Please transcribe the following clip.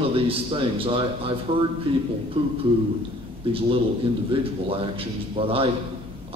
Of these things, I've heard people poo-poo these little individual actions, but I